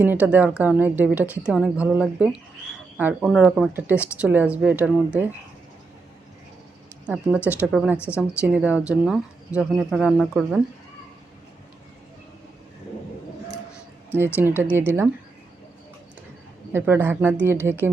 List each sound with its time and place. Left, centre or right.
0.0 s a woman's voice: centre
7.4 s speech: centre
7.9 s a woman's voice: centre
8.4 s speech: centre
14.3 s a woman's voice: centre
16.7 s a woman's voice: centre